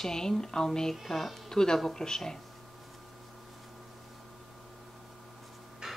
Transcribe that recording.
Chain, I'll make 2 double crochet.